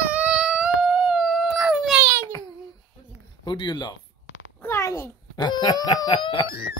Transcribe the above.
Who do you love? Granny.